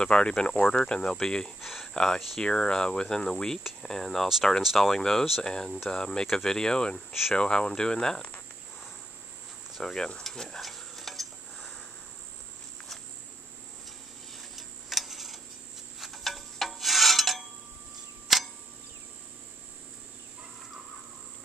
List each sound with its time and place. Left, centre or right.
0.0 s cricket: centre
1.6 s a sound: centre
2.0 s cricket: centre
4.6 s speech: centre
5.4 s cricket: centre
7.1 s speech: centre
7.3 s cricket: centre
9.8 s speech: centre
10.2 s stir: centre
14.3 s tick-tock: centre
16.0 s a sound: centre
18.3 s clock: centre